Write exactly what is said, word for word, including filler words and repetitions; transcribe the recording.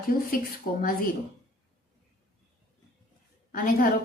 થયું six comma zero. આને ધારો.